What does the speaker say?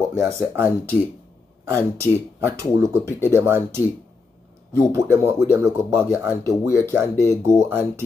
But me I say, auntie, auntie, I two look pick them, auntie. You put them out with them little bag, your auntie. Where can they go, auntie?